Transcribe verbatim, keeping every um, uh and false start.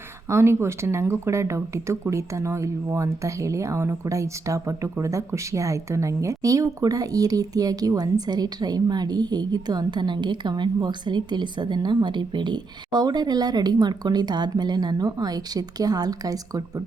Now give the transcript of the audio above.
ಅವನಿಗೂ ಅಷ್ಟೇ, ನನಗೂ ಕೂಡ ಡೌಟ್ ಇತ್ತು ಕುಡಿತಾನೋ ಇಲ್ವೋ ಅಂತ ಹೇಳಿ. ಅವನು ಕೂಡ ಇಷ್ಟಪಟ್ಟು ಕುಡ್ದ, ಖುಷಿ ಆಯಿತು ನನಗೆ. ನೀವು ಕೂಡ ಈ ರೀತಿಯಾಗಿ ಒಂದ್ಸರಿ ಟ್ರೈ ಮಾಡಿ ಹೇಗಿತ್ತು ಅಂತ ನನಗೆ ಕಮೆಂಟ್ ಬಾಕ್ಸಲ್ಲಿ ತಿಳಿಸೋದನ್ನು ಮರಿಬೇಡಿ. ಪೌಡರ್ ಎಲ್ಲ ರೆಡಿ ಮಾಡ್ಕೊಂಡಿದ್ದಾದಮೇಲೆ ನಾನು ಯಕ್ಷಿತ್ಗೆ ಹಾಲು ಕಾಯಿಸ್ಕೊಟ್ಬಿಟ್ಟು.